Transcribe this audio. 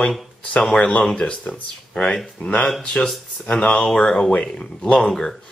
Somewhere long distance, right? Not just an hour away, longer.